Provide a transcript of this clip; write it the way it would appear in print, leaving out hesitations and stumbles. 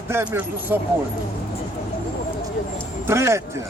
Між собою. Третє.